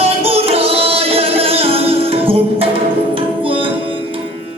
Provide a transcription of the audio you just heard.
ರಘುರಾಯನ.